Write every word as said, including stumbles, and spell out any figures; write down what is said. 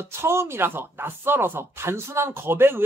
처음이라서, 낯설어서, 단순한 겁에 의해.